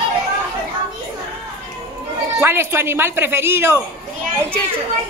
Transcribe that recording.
¿Cuál es tu animal preferido? El chucho.